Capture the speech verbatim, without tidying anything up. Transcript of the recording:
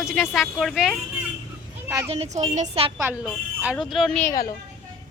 সজনে শাক করবে, তার জন্য সজনে শাক পারলো আর রুদ্র নিয়ে গেল।